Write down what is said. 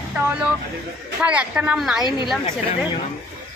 একটা হলো, থাক একটা নাম নাই নিলাম, ছেড়ে দে।